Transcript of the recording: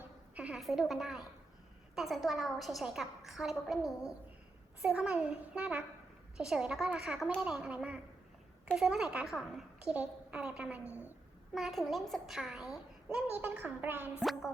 หาซื้อดูกันได้ แต่ส่วนตัวเราเฉยๆกับ collect book เล่มนี้ ซื้อเพราะมันน่ารักเฉยๆ แล้วก็ราคาก็ไม่ได้แรงอะไรมาก คือซื้อมาใส่การ์ดของทีเล็กอะไรประมาณนี้ มาถึงเล่มสุดท้าย เล่มนี้เป็นของแบรนด์ซงโก